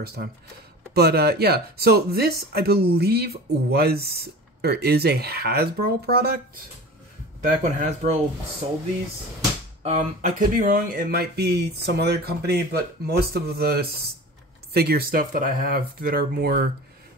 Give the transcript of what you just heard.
First time. But yeah, so this, I believe, was or is a Hasbro product. Back when Hasbro sold these. I could be wrong. It might be some other company, but most of the figure stuff that I have that are more